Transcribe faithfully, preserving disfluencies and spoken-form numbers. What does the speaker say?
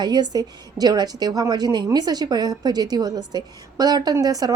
घाई असते जेवणाची, तेव्हा माझी नेहमीच अशी प फजेती होत असते. मला वाटतं सर्व.